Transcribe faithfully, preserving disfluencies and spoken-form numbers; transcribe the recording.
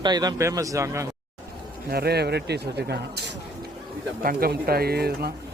மிட்டாய் தான் ஃபேமஸ் அங்கே. நிறைய வெரைட்டிஸ் வச்சுருக்காங்க. தங்க மிட்டாய் இதெல்லாம்.